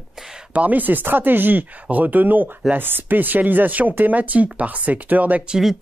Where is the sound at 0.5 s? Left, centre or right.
Right.